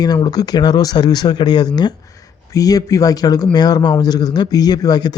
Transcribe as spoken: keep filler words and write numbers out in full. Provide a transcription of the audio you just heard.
உங்களுக்கு கிணறோ சர்வீஸோ கிடையாதுங்க. பிஏபி வாய்க்காலுக்கு மேவரமாக அமைஞ்சிருக்குதுங்க. பிஏபி வாய்க்கால்.